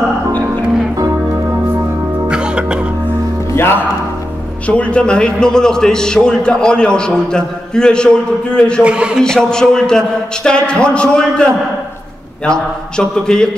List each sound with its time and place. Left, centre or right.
2.2 s music: centre
3.5 s speech: left
4.6 s a man's voice: centre
8.8 s a man's voice: centre
9.2 s a man's voice: centre
12.4 s a man's voice: centre